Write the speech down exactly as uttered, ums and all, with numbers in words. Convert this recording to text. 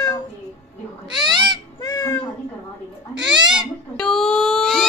देखो हम शादी करवा देंगे। Two.